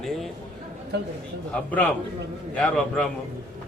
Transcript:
ಅಬ್ರಾಮ್ ಯಾರು? ಅಬ್ರಾಮ್.